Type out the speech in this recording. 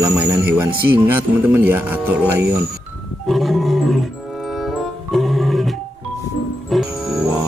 Mainan hewan singa teman-teman ya, atau lion.